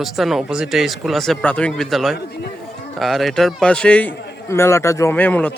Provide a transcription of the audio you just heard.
স্থান অপোজিটে স্কুল আছে, প্রাথমিক বিদ্যালয়। আর এটার পাশেই মেলাটা জমে মূলত।